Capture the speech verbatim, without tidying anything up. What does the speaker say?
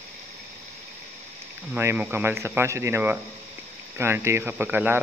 مې مکمل صفا شو، دې نه به کانټې ښه په کلاره.